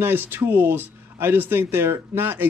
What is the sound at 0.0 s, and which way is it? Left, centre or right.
Speech, right.